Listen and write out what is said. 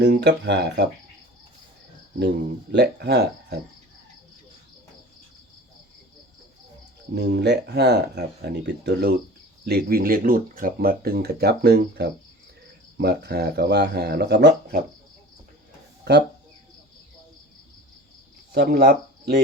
1 กับ 5 ครับ 1 และ 5 ครับ 1 และ 5 ครับ อันนี้เป็นตัวเลขวิ่งเลขรูดครับ มัก 1 กะจับ 1 ครับ มัก 5 กะว่า 5 เนาะครับเนาะ ครับ ครับ สำหรับเล